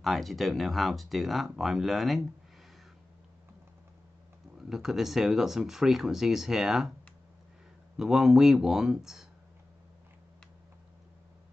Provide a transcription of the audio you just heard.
I actually don't know how to do that, but I'm learning. Look at this here, we've got some frequencies here. The one we want